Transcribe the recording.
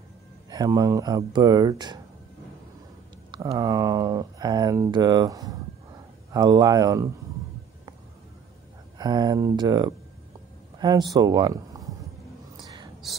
among a bird and a lion and so on.